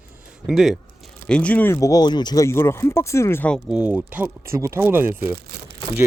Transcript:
근데 엔진 오일 먹어가지고 제가 이거를 한 박스를 사갖고 들고 타고 다녔어요. 이제.